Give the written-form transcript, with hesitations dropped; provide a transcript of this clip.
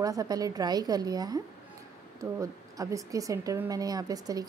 थोड़ा सा पहले ड्राई कर लिया है। तो अब इसके सेंटर में मैंने यहाँ पे इस तरीके।